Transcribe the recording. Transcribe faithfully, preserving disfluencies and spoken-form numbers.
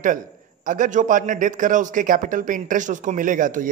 अगर जो partner death कर रहा है उसके कैपिटल पे इंटरेस्ट उसको मिलेगा तो ये।